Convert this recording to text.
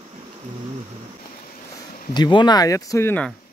দিব না, ইয়াতে থৈ দে না।